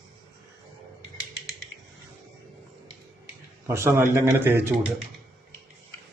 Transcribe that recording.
പശ നല്ല ഇങ്ങനെ തേച്ച് വിടുക.